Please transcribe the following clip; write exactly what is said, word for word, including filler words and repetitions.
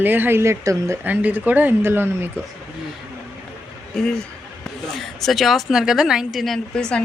Highlight ఉంది. And ఇది కూడా ఇందులోనే మీకు ఇది. సో చూస్తున్నారు కదా, ninety nine rupees. And.